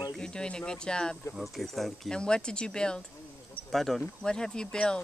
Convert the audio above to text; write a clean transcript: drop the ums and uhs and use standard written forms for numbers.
You're doing a good job. Okay, thank you. And what did you build? Pardon? What have you built?